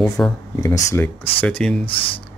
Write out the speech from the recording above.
Over, you're going to select settings.